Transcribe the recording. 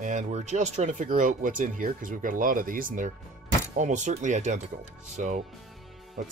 And we're just trying to figure out what's in here because we've got a lot of these and they're almost certainly identical. So let's